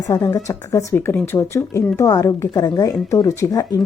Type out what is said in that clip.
ప్రసాదంగా చక్కగా స్వీకరించవచ్చు. ఎంతో ఆరోగ్యకరంగా, ఎంతో రుచిగా.